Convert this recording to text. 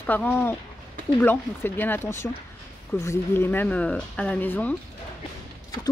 Transparent ou blanc, donc faites bien attention que vous ayez les mêmes à la maison. Surtout.